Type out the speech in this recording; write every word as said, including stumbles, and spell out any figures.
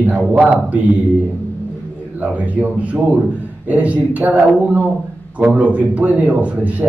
Nahuapi, la región sur, es decir, cada uno con lo que puede ofrecer.